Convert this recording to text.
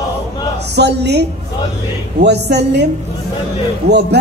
Salli wa sallim wa.